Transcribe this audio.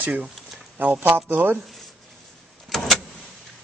Now we'll pop the hood.